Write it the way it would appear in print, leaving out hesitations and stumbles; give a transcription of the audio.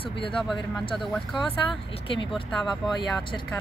Subito dopo aver mangiato qualcosa, il che mi portava poi a cercare